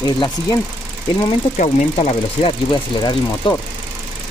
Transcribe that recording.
Es la siguiente. El momento que aumenta la velocidad, yo voy a acelerar el motor.